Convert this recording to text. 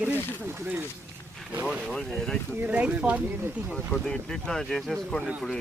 కొద్దిగా ఇట్లా ఇట్లా చేసేసుకోండి ఇప్పుడు.